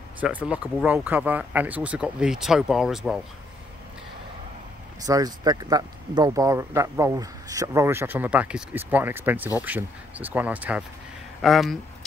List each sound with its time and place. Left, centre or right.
0.2 s speech: centre
5.0 s speech: centre